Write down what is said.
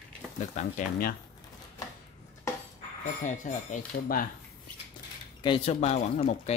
Được tặng kèm nha. Tiếp theo sẽ là cây số 3. Cây số 3 vẫn là một cây.